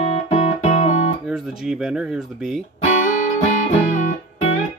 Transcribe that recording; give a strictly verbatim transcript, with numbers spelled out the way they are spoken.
Here's the G bender, here's the B.